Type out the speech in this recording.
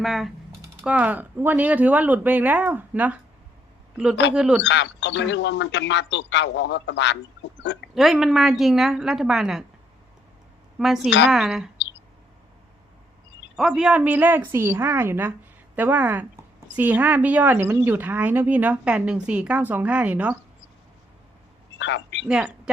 มา ก็งวดนี้ก็ถือว่าหลุดไปอีกแล้วเนาะหลุดก็คือหลุด ครับ ก็ไม่รู้ว่ามันจะมาตัวเก่าของรัฐบาล เฮ้ยมันมาจริงนะรัฐบาลอ่ะ มา45นะอ๋อพี่ยอดมีเลข45อยู่นะแต่ว่า45พี่ยอดเนี่ยมันอยู่ท้ายนะพี่เนาะ814925เนี่ยเนาะ ครับ เนี่ย